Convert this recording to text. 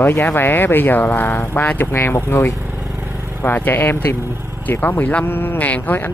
Với giá vé bây giờ là 30.000 một người và trẻ em thì chỉ có 15.000 thôi anh.